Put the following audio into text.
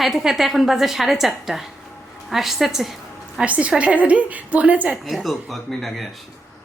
খাইতে খাইতে এখন বাজে 4:30। আসছিস কটায় জানি? 3:45। এই তো কয়েক মিনিট আগে আসি।